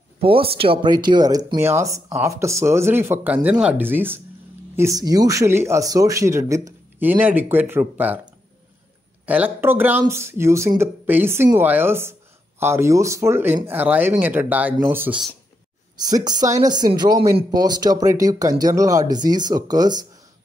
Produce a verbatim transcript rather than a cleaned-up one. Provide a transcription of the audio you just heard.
Post-operative arrhythmias after surgery for congenital heart disease is usually associated with inadequate repair. Electrograms using the pacing wires are useful in arriving at a diagnosis. Sick sinus syndrome in post-operative congenital heart disease occurs.